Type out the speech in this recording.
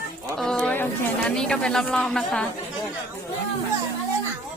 โอ้ยโอเคนะนี่ก็เป็นรอบๆนะคะ